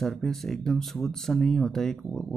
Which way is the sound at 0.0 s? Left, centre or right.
Centre.